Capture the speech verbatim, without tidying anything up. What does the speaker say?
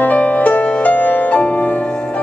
(no speech)